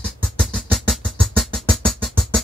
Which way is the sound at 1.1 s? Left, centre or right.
Centre.